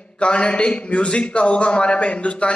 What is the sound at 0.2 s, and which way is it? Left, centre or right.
A man's voice, left.